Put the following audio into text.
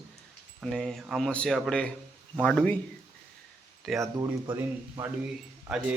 અને આમાં છે આપણે માંડવી, તે આ દોડી ભરીને માંડવી આજે.